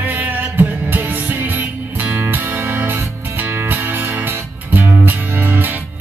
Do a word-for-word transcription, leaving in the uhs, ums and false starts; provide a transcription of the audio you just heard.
At what they see.